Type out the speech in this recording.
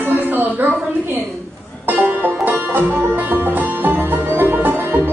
Song is called Girl from the Canyon.